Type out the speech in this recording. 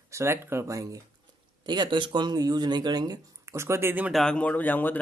Select कर पाएंगे, ठीक है। तो इसको हम यूज नहीं करेंगे। उसके बाद यदि मैं डार्क मोड में जाऊँगा तो।